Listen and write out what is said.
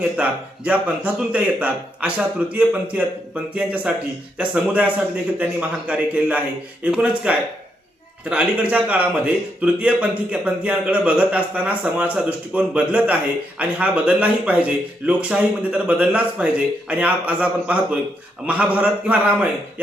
येतात, ज्या पंथातून त्या येतात, अशा तृतीय पंथीयांच्यासाठी, त्या समुदायासाठी देखील त्यांनी महान कार्य केलेलं आहे. एकूणच काय तर अलीकडच्या काळामध्ये तृतीय पंथीयांकडे बघत असताना समाजाचा दृष्टिकोन बदलत आहे आणि हा बदललाही पाहिजे. लोकशाहीमध्ये तर बदललाच पाहिजे. आणि आज आपण पाहतोय महाभारत किंवा रामायण.